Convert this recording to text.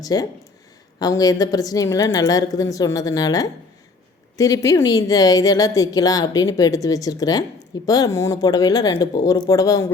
அவங்க எந்த பிரச்சனையும் இல்லை, நல்லா இருக்குதுன்னு சொன்னதுனால திருப்பி நீ இதெல்லாம் தைக்கலாம் அப்படின்னு இப்போ எடுத்து வச்சுருக்கிறேன். இப்போ 3 புடவையில் ஒரு புடவை.